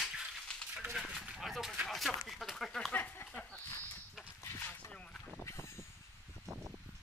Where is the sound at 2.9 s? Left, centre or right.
Left.